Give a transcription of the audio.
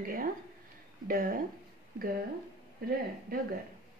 गया ड ग र, डगर।